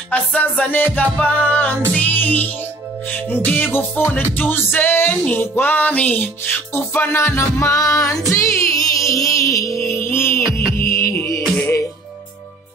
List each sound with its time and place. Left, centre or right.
0.4 s music: left